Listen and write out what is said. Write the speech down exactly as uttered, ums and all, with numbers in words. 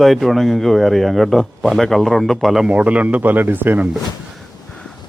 ആയിട്ട് വേണമെങ്കിൽ നിങ്ങൾക്ക് വെയർ ചെയ്യാം കേട്ടോ. പല കളറുണ്ട്, പല മോഡലുണ്ട്, പല ഡിസൈനുണ്ട്.